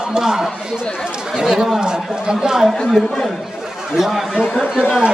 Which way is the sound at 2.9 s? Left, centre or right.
Centre.